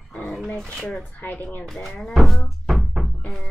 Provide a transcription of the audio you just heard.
And make sure it's hiding in there now. And